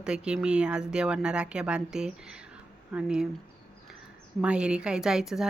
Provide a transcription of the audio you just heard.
होतं की मी आज देवांना राख्या बांधते आणि माहेरी काही जायचं झालं.